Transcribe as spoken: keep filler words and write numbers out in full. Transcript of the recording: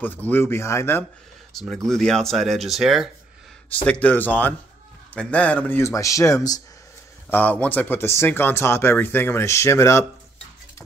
With glue behind them. So I'm gonna glue the outside edges here, stick those on, and then I'm gonna use my shims. Uh, once I put the sink on top of everything, I'm gonna shim it up.